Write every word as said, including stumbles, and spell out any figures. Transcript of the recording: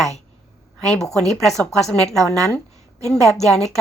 ให้บุคคลที่ประสบความสำเร็จเหล่านั้นเป็นแบบอย่างใน